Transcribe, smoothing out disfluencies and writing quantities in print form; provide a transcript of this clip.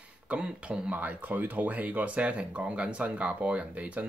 咁同埋佢套戲個 setting 講緊新加坡，人哋真。